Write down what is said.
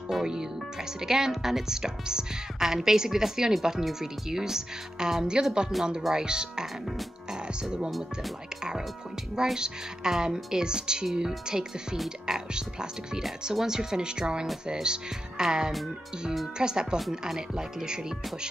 or you press it again and it stops. And basically that's the only button you really use. The other button on the right, so the one with the like arrow pointing right, is to take the feed out, the plastic feed out. So once you're finished drawing with it, you press that button and it like literally pushes